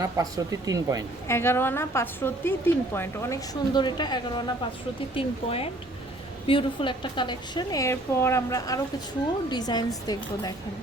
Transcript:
5 রতি 3 পয়েন্ট। 11 আনা 5 রতি 3 পয়েন্ট। অনেক সুন্দর এটা, 11 আনা 5 রতি 3 পয়েন্ট, বিউটিফুল একটা কালেকশন। এরপর আমরা আরও কিছু ডিজাইনস দেখবো, দেখেন।